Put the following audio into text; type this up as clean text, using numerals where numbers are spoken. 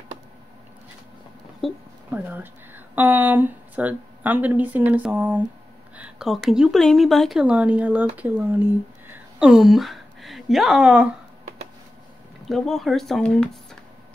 Oh my gosh. So I'm gonna be singing a song called Can You Blame Me by Kehlani. I love Kehlani. Yeah. Love all her songs.